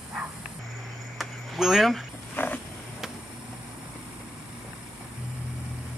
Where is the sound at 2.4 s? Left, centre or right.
Left.